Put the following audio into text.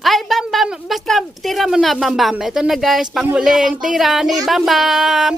Ay, Bambam, basta tira mo na, Bambam. Ito na guys, panghuling tira ni Bambam.